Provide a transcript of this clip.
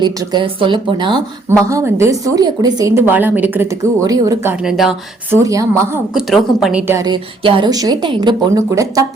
இருக்க. சொல்ல போனா மகா வந்து சூர்யா கூட சேர்ந்து வாழாம இருக்கிறதுக்கு ஒரே ஒரு காரணம் தான், சூர்யா மகாவுக்கு துரோகம் பண்ணிட்டாரு. யாரோ ஸ்வேதா என்கிற பொண்ணு கூட தப்பு.